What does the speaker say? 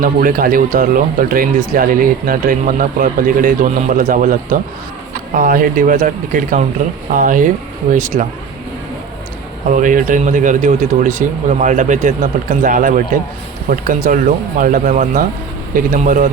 पुढे खाली उतरलो तर ट्रेन दिसली आलेली. इथनं ट्रेनमधनं पलीकडे 2 नंबरला जावं लागतं. हा आहे दिव्याचा तिकीट काउंटर, हा आहे वेस्टला. हा बघा, या ट्रेनमध्ये गर्दी होती थोडीशी. मला मालडब्यात येत पटकन जायला भेटेल. पटकन चढलो मालडब्यामधनं 1 नंबरवर.